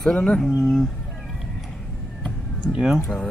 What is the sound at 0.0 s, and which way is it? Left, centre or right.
Speech, centre.